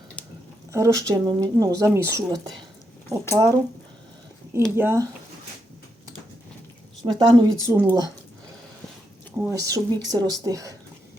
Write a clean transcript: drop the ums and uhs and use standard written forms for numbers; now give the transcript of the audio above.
Розчину, ну, замішувати опару. І я сметану відсунула. Ось, щоб міксер остиг.